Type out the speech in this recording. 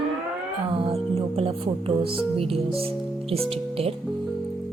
లోపల photos, videos restricted.